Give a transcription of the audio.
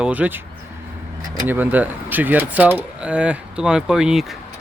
Założyć, bo nie będę przywiercał. Tu mamy pojnik.